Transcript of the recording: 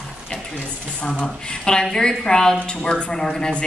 Get through this to sum up. But I'm very proud to work for an organization.